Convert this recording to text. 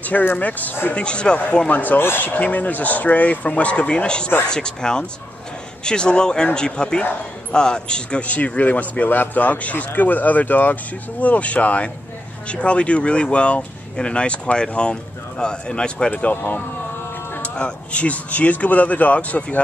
Terrier mix. We think she's about 4 months old. She came in as a stray from West Covina. She's about 6 pounds. She's a low energy puppy. She really wants to be a lap dog. She's good with other dogs. She's a little shy. She'd probably do really well in a nice quiet home, a nice quiet adult home. She is good with other dogs, so if you have